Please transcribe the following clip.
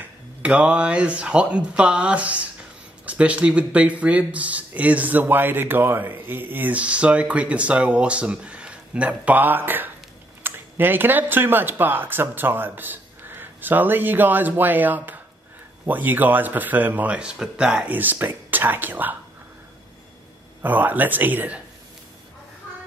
Guys, hot and fast, especially with beef ribs, is the way to go. It is so quick and so awesome. And that bark. Now you can have too much bark sometimes. So I'll let you guys weigh up what you guys prefer most, but that is spectacular. All right, let's eat it.